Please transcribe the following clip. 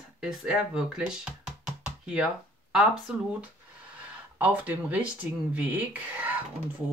Ist er wirklich hier absolut auf dem richtigen Weg. Und wo